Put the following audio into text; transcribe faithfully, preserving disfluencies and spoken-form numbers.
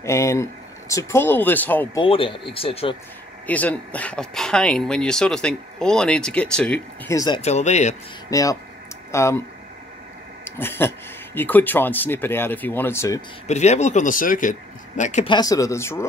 And to pull all this whole board out, et cetera, isn't a pain when you sort of think, all I need to get to is that fella there. Now, um, you could try and snip it out if you wanted to, but if you have a look on the circuit, that capacitor that's right